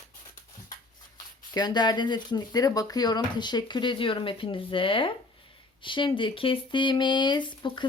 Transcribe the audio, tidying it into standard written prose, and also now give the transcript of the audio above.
Gönderdiğiniz etkinliklere bakıyorum. Teşekkür ediyorum hepinize. Şimdi kestiğimiz bu